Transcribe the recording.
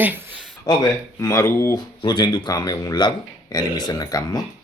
હવે મારું રોજિંદુ કામે હું લાગુ એનિમેશનના કામમાં.